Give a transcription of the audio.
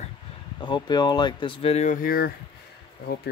I hope you all like this video here. I hope you're